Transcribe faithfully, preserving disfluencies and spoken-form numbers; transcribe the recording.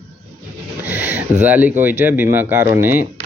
জালিক ওইটা বিমা কারণে।